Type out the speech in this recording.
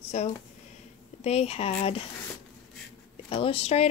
So they had the Illustrator.